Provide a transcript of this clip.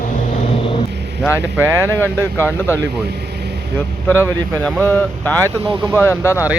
ഞാൻ അതിന്റെ ഫാന് കണ്ട് കണ്ണ് തള്ളിപ്പോയി. എത്ര വലിയ ഫാൻ. നമ്മൾ താഴത്ത് നോക്കുമ്പോൾ അത് എന്താണെന്ന് അറിയാം.